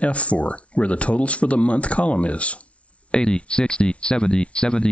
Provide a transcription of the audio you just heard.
F4, where the totals for the month column is. 80, 60, 70, 70.